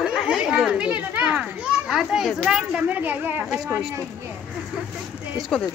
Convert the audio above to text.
नहीं, दे दो, दे दो। हाँ तो इसको, मिल गया ये। इसको दे।